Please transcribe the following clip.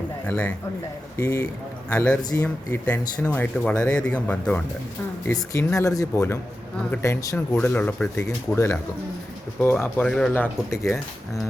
അല്ലേ? ഉണ്ടായിരുന്നു. ഈ അലർജിയും ഈ ടെൻഷനുമായിട്ട് വളരെയധികം ബന്ധമുണ്ട്. ഈ സ്കിൻ അലർജി പോലും നമുക്ക് ടെൻഷൻ കൂടുതലുള്ളപ്പോഴത്തേക്കും കൂടുതലാകും. ഇപ്പോൾ ആ പുറകിലുള്ള ആ കുട്ടിക്ക്.